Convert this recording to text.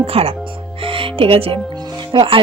খারাপ, ঠিক আছে। তো।